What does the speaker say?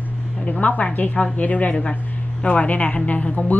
Đừng có móc ra chi thôi, vậy đưa ra được rồi. Rồi đây nè, hình con bướm.